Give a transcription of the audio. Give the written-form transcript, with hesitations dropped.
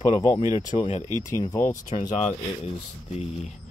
Put a voltmeter to it. We had 18 volts. Turns out it is the